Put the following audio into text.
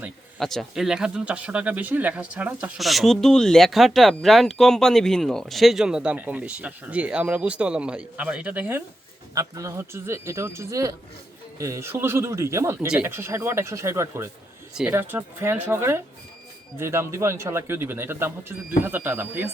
নাই। আচ্ছা। এই লেখার জন্য 400 টাকা বেশি, লেখা ছাড়া 400 টাকা। শুধু লেখাটা ব্র্যান্ড কোম্পানি ভিন্ন, সেই জন্য দাম কম বেশি। জি, আমরা বুঝতে পারলাম ভাই। আবার এটা দেখেন আপনার হচ্ছে যে এটা হচ্ছে যে 1600 দুটি, কেমন? এটা 160 ওয়াট, 160 ওয়াট করে। এটা হচ্ছে ফ্যান সহকারে যে দাম দিব ইনশাল্লাহ কেউ দিবে না। এটার দাম হচ্ছে যে 2000 টাকা দাম, ঠিক আছে?